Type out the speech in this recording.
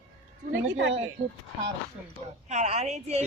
চুনে কি থাকে? একটু ক্ষার, চুন। আর এই যে।